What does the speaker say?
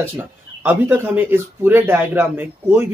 रचना। अभी तक हमें इस पूरे डायग्राम में कोई भी